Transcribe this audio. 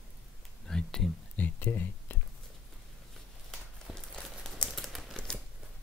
1988.